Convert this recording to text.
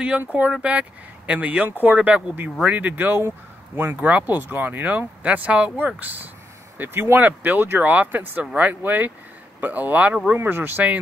Young quarterback, and the young quarterback will be ready to go when Garoppolo's gone, you know? That's how it works. If you want to build your offense the right way, but a lot of rumors are saying